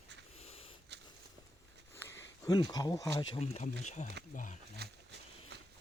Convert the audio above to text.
ขึ้นเขาพาชมธรรมชาติบ้านเรา